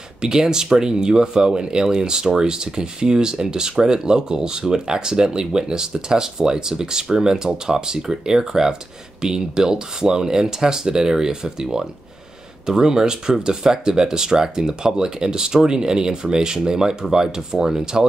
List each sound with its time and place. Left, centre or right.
0.2 s speech: right